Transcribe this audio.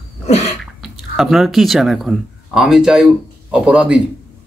আপনারা কি চান এখন? আমি চাই অপরাধী।